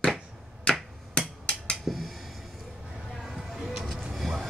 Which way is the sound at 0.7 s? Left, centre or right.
Centre.